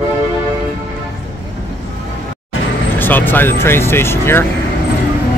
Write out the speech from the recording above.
Just outside the train station here.